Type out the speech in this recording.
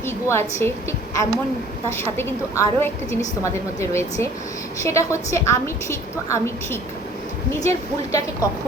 Ego আছে, ঠিক এমন তার সাথে কিন্তু আরও একটা জিনিস তোমাদের মধ্যে রয়েছে, সেটা হচ্ছে আমি ঠিক তো আমি ঠিক। নিজের ভুলটাকে কখনো।